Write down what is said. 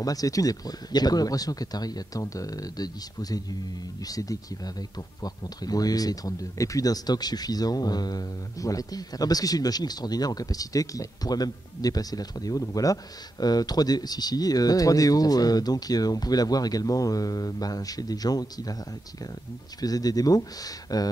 C'est une épreuve. J'ai pas l'impression qu'Atari attend de disposer du CD qui va avec pour pouvoir contrer le C32. Et puis d'un stock suffisant. Voilà. Non, parce que c'est une machine extraordinaire en capacité qui pourrait même dépasser la 3DO. Donc voilà. 3D, si, 3DO, donc on pouvait la voir également chez des gens qui faisaient des démos.